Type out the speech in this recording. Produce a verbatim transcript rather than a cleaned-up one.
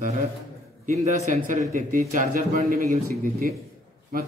ಹಿಂದೆ ಸೆನ್ಸರ್ ಇರ್ತೈತಿ, charger point ನಿಮಗೆ ಇಲ್ಲಿ ಸಿಗ್ತೈತಿ. ಮತ್ತು.